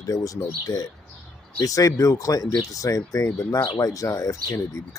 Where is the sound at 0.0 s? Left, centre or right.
Left.